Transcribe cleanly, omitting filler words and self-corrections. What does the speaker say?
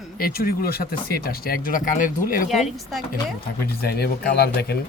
এই চুড়িগুলোর সাথে সেট আসছে, এক জোড়া কানের দুল এরকম। ইয়াররিংস থাকবে। এরকম থাকবে ডিজাইন এবং কালার দেখেন।